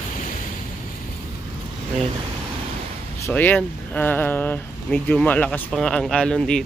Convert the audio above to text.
Ayan. So ayan, medyo malakas pa nga ang alon dito.